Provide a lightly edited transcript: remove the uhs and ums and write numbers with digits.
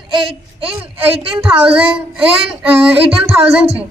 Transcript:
In 18,003.